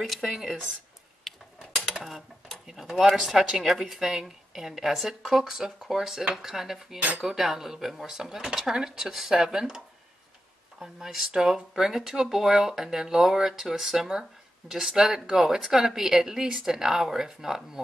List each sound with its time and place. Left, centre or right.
0.0 s speech: centre
1.3 s mechanisms: centre
2.0 s speech: centre
7.0 s cutlery: right
7.2 s speech: centre